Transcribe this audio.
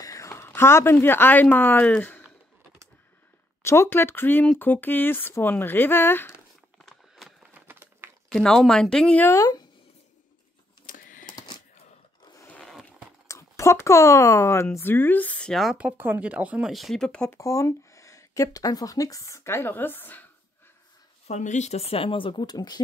Haben wir einmal Chocolate Cream Cookies von Rewe. Genau mein Ding hier. Popcorn, süß. Ja, Popcorn geht auch immer. Ich liebe Popcorn. Gibt einfach nichts Geileres. Vor allem riecht das ja immer so gut im Kino.